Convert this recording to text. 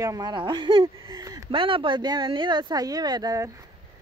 Mara. Bueno, pues bienvenidos allí, ¿verdad?